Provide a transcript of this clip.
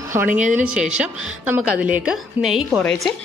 ഉണങ്ങിയതിന് ശേഷം നമുക്കതിലേക്ക് നെയ്യ് കുറേശ്ശെ